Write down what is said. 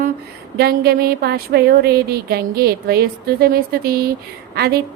గంగమే పార్శ్వయోరేది గంగే త్వయస్తు స్తుతి.